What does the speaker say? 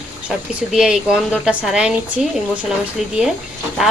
সব কিছু দিয়ে এই গন্ধটা ছাড়াই নিচ্ছি এই মশলা মশলি দিয়ে।